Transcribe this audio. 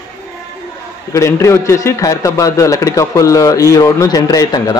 ఇక్కడ ఎంట్రీ వచ్చేసి ఖైరతాబాద్ లక్డికాపూల్ ఈ రోడ్ నుంచి ఎంట్రీ అవుతాం కదా.